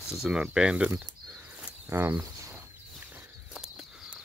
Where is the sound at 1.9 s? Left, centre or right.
Right.